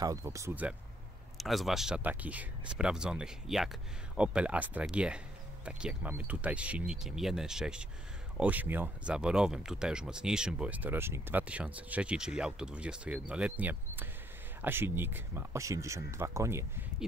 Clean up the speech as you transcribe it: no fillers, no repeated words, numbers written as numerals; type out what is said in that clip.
Aut w obsłudze, a zwłaszcza takich sprawdzonych jak Opel Astra G, taki jak mamy tutaj z silnikiem 1.6 8-zaworowym, tutaj już mocniejszym, bo jest to rocznik 2003, czyli auto 21-letnie, a silnik ma 82 konie i